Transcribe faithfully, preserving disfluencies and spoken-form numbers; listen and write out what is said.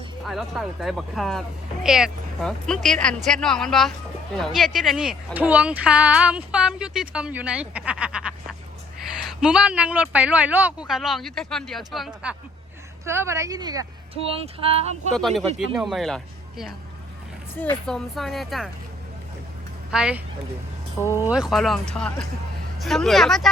ไอ้เราตั้งใจบักคาด เอก ฮะ มึงติดอันแชทน้องมันบ่ นี่หยัง เอียติดอันนี้ อันไหน ทวงถามความยุติธรรมอยู่ไหน หมู่บ้านนั่งรถไปลอยโลกกูกะลองอยู่แต่ตอนเดียวทวงถามเพื่ออะไรอีนี่กะทวงถามความ ก็ตอนนี้ขอยติดแนวใหม่ล่ะ เดี๋ยว ซื้อสมซอยเนี่ยจ้ะ ไป มันดี โอ้ยขอลองทอดสำเนียงมาจ้า